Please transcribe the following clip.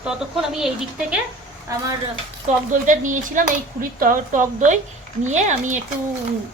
ততক্ষণ আমি এই দিক থেকে আমার টক দইটা নিয়েছিলাম, এই খুঁড়ির টক দই নিয়ে আমি একটু।